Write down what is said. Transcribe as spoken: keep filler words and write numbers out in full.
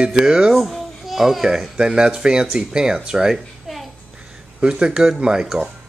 You do? Okay, then that's Fancy Pants, right? Right. Who's the good Michael?